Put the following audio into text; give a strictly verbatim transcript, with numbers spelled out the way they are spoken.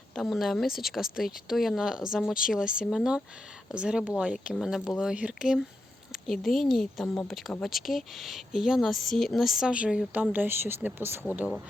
Там у мене мисочка стоїть, то я на- замочила сімена, згребла, які в мене були огірки, і дині, і там, мабуть, кабачки. І я насі... насаджую там, де щось не посходило.